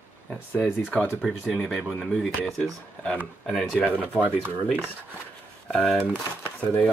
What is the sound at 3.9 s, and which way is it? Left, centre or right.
Speech, right.